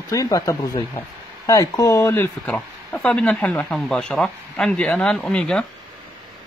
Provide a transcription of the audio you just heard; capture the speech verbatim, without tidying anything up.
بعتبره زي هذا. هاي كل الفكرة. فبدنا نحله إحنا مباشرة. عندي أنا الاوميجا.